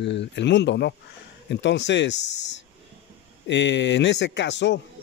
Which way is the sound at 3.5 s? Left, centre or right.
Left.